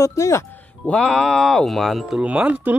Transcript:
Ya. Wow, mantul-mantul.